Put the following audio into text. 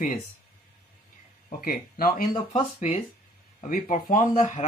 Phase. Okay, now in the first phase we perform the